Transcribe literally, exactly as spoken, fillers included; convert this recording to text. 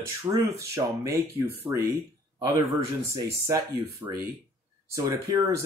Truth shall make you free. Other versions say set you free. So it appears